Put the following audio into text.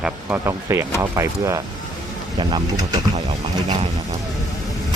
ครับก็ต้องเสี่ยงเข้าไปเพื่อ จะนำผู้ประสบภัยออกมาให้ได้นะครับ